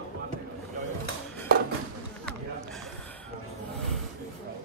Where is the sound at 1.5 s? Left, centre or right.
Right.